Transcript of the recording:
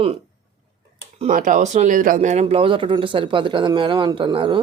మాకు అవసరం లేదు కదా మేడం, బ్లౌజ్ ఒకటి ఉంటే సరిపోద్ది కదా మేడం అంటున్నారు.